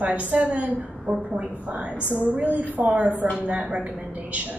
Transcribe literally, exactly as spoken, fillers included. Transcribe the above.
five seven or point five. So we're really far from that recommendation.